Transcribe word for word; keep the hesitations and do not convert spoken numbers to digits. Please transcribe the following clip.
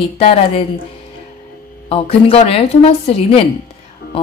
있다라는 어, 근거를 토마스 리는.